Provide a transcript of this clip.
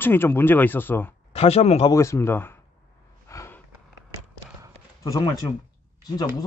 층이 좀 문제가 있었어. 다시 한번 가보겠습니다. 저 정말 지금 진짜 무서워.